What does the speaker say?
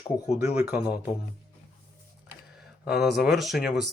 Ходили канатом. А на завершення.